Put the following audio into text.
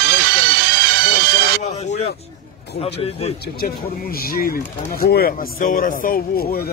خويا تدخل من الجيلي. خويا الدورة صوبوا.